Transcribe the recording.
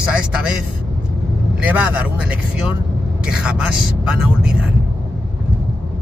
Esta vez le va a dar una lección que jamás van a olvidar.